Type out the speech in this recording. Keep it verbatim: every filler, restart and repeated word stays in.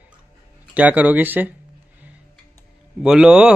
क्या करोगे इससे? बोलो।